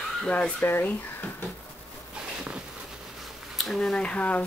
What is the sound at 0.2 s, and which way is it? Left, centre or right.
Speech, centre.